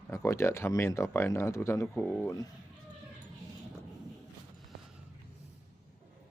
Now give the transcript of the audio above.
แล้วก็จะทำเมนต่อไปนะทุกท่านทุกคน